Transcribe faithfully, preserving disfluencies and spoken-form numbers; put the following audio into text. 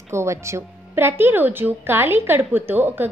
తీసుకోవచ్చు. ప్రతిరోజు ఖాళీ కడుపుతో ఒక